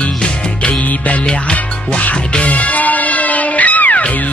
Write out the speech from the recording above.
جايبة لعب وحاجات.